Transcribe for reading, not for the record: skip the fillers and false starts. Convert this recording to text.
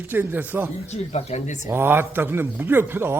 일주일 됐어? 일주일밖에 안 됐어요. 와따, 근데 무지하게 크다.